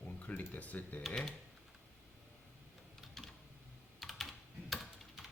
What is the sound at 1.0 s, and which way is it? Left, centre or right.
Speech, centre.